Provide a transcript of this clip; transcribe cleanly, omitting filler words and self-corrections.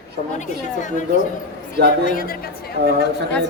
সম্মানিত শিক্ষকবৃন্দ, যাদের এখানে।